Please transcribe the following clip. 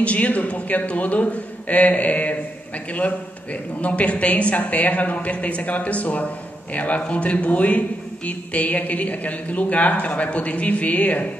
Vendido, porque é todo, aquilo não pertence à terra, não pertence àquela pessoa. Ela contribui e tem aquele lugar que ela vai poder viver.